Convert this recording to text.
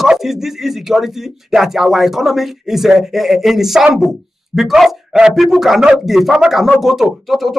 Because it's this insecurity that our economy is in shambles. Because people cannot, the farmer cannot go to